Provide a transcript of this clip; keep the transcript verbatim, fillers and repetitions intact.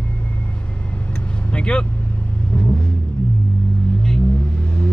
Thank you.